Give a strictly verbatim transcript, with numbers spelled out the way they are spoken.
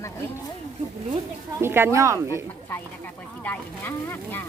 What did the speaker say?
มีการย่อมอีก มันใส่นะกะเปิดสิได้ยากยาก.